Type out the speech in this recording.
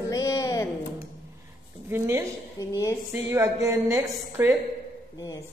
Lin. Finish. Finish. See you again next clip. Yes.